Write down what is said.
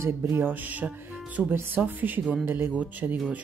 Brioche super soffici con delle gocce di